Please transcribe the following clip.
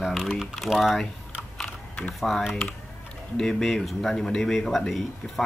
Là require cái file db của chúng ta, nhưng mà db các bạn để ý cái file.